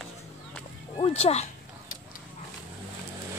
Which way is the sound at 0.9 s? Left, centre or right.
Left.